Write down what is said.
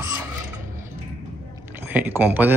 Y como pueden